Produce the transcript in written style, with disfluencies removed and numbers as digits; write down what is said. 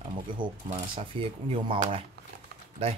Một cái hộp mà sapphire cũng nhiều màu này. Đây.